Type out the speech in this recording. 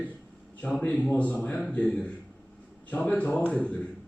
Kabe-i Muazzama'ya gelinir. Kabe tavaf edilir.